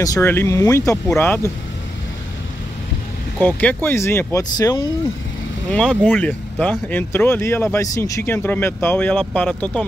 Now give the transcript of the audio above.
Sensor ali muito apurado. Qualquer coisinha, pode ser uma agulha, tá? Entrou ali, ela vai sentir que entrou metal e ela para totalmente.